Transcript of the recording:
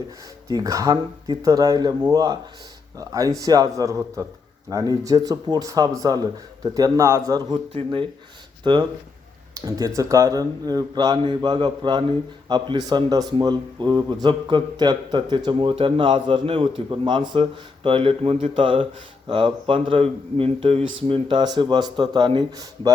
ती घाण तिथं राहिल्यामुळं 80 आजार होतात. आणि ज्याचं पोट साफ झालं तर त्यांना आजार होती नाही. तर त्याचं कारण प्राणी बघा, प्राणी आपली संडास मल झपकत त्यागतात, त्याच्यामुळं त्यांना आजार नाही होती. पण माणसं टॉयलेटमध्ये 15 मिनटं 20 मिनटं असे बसतात आणि.